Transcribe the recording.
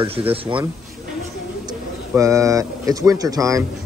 To this one, but it's winter time.